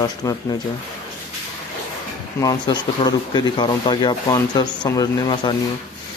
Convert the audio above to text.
Last में अपने जो मैं आंसर्स पे थोड़ा रुक के दिखा रहा हूँ ताकि आपको आंसर समझने में आसानी हो।